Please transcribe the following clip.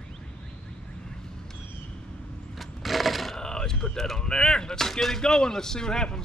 Let's put that on there. Let's get it going. Let's see what happens.